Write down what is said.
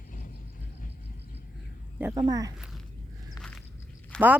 เดี๋ยวก็มา บอ